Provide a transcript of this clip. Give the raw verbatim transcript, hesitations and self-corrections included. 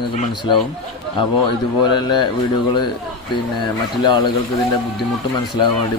നിങ്ങൾക്ക് മനസ്സിലാവും. അപ്പോൾ ഇതുപോലെയുള്ള വീഡിയോകൾ പിന്നെ മറ്റുള്ള ആളുകൾക്ക് ഇതിന്റെ ബുദ്ധിമുട്ട് മനസ്സിലാകാൻ വേണ്ടി.